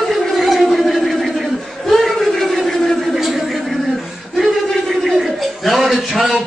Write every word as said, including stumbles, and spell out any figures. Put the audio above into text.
Now like a child.